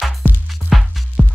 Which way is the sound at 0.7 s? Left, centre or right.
Centre.